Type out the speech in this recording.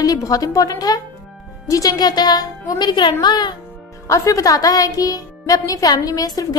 लिए बहुत इंपॉर्टेंट है। जीचेंग कहते हैं वो मेरी ग्रैंडमा है, और फिर बताता है कि मैं अपनी फैमिली में सिर्फ।